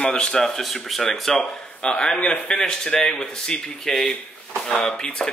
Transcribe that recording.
Other stuff, just supersetting. So I'm gonna finish today with the CPK Pete's.